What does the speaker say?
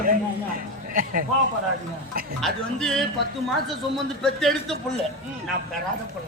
கோவப்படாதீங்க. அது வந்து 10 மாசம் சுமந்து பெத்தெடுத்த புள்ள, நான் பெறாத புள்ள.